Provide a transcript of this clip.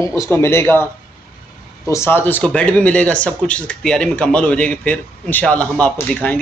उसको मिलेगा, तो साथ उसको बेड भी मिलेगा, सब कुछ उसकी तैयारी मुकम्मल हो जाएगी। फिर इंशाअल्लाह हम आपको दिखाएंगे।